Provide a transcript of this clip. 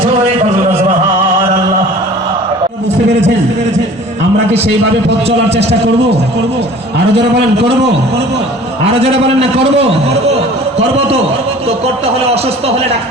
জোরে বলুন সুবহানাল্লাহ। বুঝতে পেরেছেন? আমরা কি সেইভাবে পথ চলার চেষ্টা করব? আরো জোরে বলেন, করব? আরো জোরে বলেন না, করব? করব তো। তো করতে হলে অসুস্থ হলে ডাক্তার।